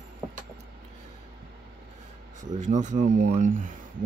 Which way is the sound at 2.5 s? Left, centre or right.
Right.